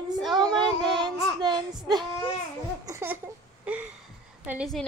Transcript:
Oh my dance, dance, dance. Alisin.